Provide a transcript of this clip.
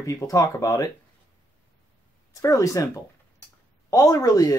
People talk about it. It's fairly simple. All it really